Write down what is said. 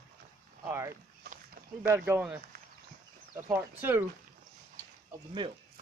Alright, we better go on the part two of the mill.